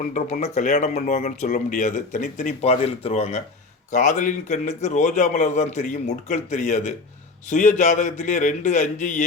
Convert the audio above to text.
பண்ணுற பொண்ணை கல்யாணம் பண்ணுவாங்கன்னு சொல்ல முடியாது. தனித்தனி பாதையில் தருவாங்க. காதலின் கண்ணுக்கு ரோஜா மலர் தான் தெரியும், முட்கள் தெரியாது. சுய ஜாதகத்திலே 2, 5,